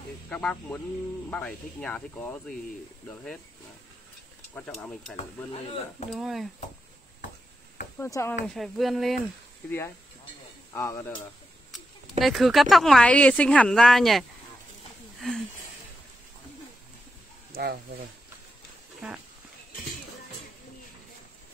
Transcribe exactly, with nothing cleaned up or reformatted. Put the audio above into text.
Các bác muốn bác phải thích nhà thích có gì được hết. Quan trọng là mình phải vươn lên đó. Đúng rồi. Quan trọng là mình phải vươn lên. Cái gì ấy? À, được rồi. Đây cứ cắt tóc mái đi xinh hẳn ra nhỉ. À, rồi. À.